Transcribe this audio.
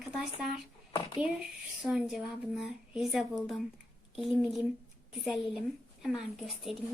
Arkadaşlar, bir sorunun cevabını Rize buldum. İlim ilim, güzel ilim. Hemen göstereyim.